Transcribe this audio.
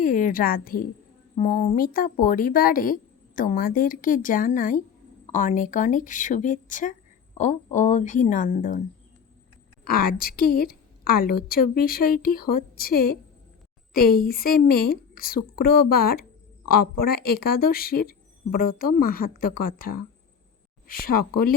রাধে। মৌমিতা পরিবারে তোমাদেরকে জানাই অনেক অনেক শুভেচ্ছা ও অভিনন্দন। আজকের আলোচ্য বিষয়টি হচ্ছে 23শে মে শুক্রবার অপরা একাদশীর ব্রত মাহাত্ম্য কথা। সকলে।